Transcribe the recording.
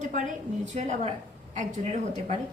পারে, মিউচুয়াল, আবার একজনেরও হতে পারে।